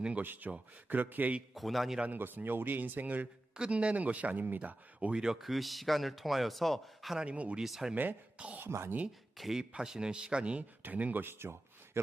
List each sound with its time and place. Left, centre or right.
0.2 s speech: right
1.5 s speech: centre
2.1 s speech: right
3.5 s speech: right
5.1 s a man's voice: centre
5.4 s speech: centre
7.3 s speech: right
7.6 s speech: centre
8.5 s speech: right
9.6 s a man's voice: centre
10.6 s speech: right
11.2 s speech: right
12.0 s speech: right